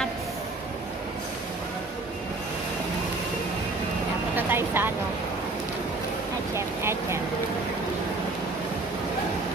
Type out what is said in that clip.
Punta tayo sa ano, HM, HM.